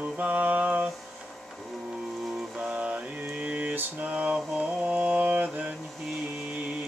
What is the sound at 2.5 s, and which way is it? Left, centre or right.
Mantra, right.